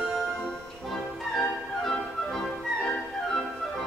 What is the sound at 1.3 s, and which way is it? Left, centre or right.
Music, centre.